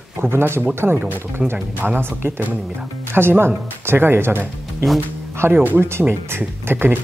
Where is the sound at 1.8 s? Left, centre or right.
Right.